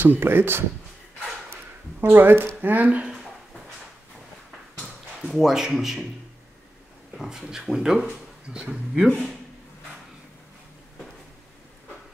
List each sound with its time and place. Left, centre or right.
0.0 s speech: right
2.0 s speech: right
3.1 s a sound: centre
5.3 s speech: centre
7.2 s speech: centre